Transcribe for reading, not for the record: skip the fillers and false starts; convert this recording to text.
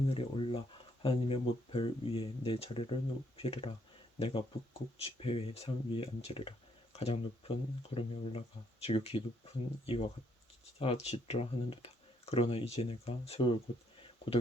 하늘에 올라 하나님의 별 위에 내 자리를 높이리라. 내가 북극 집회의 산 위에 앉으리라. 가장 높은 구름에 올라가 지극히 높은 이와 같아지리라 하는도다. 그러나 이제 내가 스올 곧.